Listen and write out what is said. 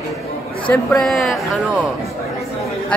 Siyempre, ano,